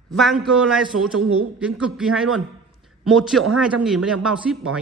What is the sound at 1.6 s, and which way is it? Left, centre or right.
A man's voice, centre.